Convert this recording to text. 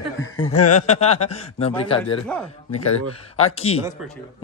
Não, brincadeira. Não, brincadeira. Aqui.